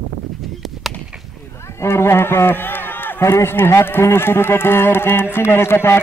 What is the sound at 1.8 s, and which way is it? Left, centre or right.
A man's voice, left.